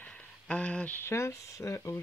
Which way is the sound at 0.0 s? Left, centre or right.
Left.